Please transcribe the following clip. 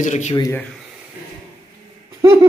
रखी हुई है।